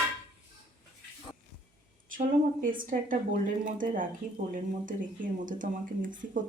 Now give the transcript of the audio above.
চলো আমার পেস্টটা একটা বোলের মধ্যে রাখি, বোলের মধ্যে রেখে এর মধ্যে তো আমাকে মিক্সি করতে।